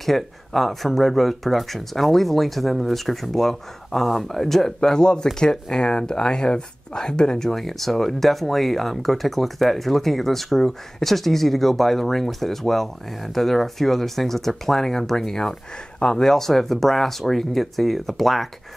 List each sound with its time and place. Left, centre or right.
0.0 s speech: centre
16.3 s speech: centre